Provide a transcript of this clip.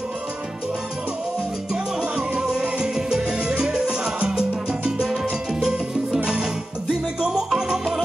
Dime cómo hago para.